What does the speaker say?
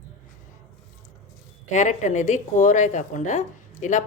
Carrot అనేది కూరే కాకుండా ఇలా.